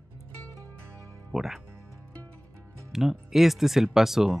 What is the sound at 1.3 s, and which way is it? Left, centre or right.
Speech, centre.